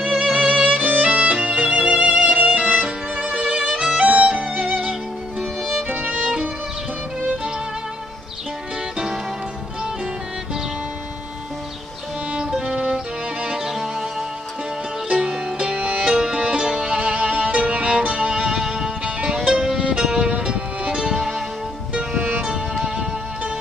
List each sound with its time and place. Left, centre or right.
0.5 s violin: right
0.7 s music: right
1.1 s music: right; by 5.9 s centre
5.9 s music: right
8.9 s music: centre
12.4 s music: centre
15.0 s music: right
16.2 s music: centre
19.0 s music: right
19.5 s music: centre
20.1 s music: right
21.9 s music: right
22.8 s music: centre